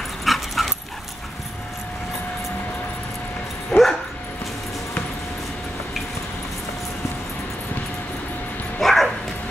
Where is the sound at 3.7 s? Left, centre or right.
Centre.